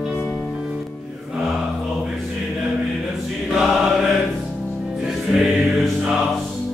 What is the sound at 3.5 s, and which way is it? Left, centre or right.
Choir, centre.